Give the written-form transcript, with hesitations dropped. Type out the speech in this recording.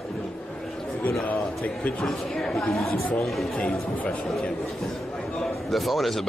If you're gonna take pictures, you can use your phone, but you can't use a professional camera. The phone is a